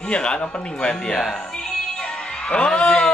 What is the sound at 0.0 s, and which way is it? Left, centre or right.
Speech, left.